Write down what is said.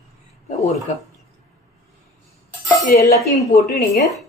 1 cup. இது எல்லாத்தையும் போட்டு நீங்கள்